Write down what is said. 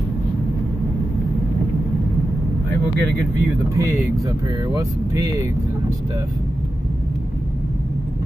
Maybe we'll get a good view of the pigs up here. What's some pigs and stuff.